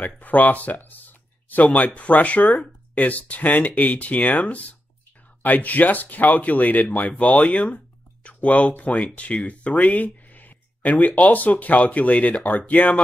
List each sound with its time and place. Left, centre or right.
0.0 s speech: left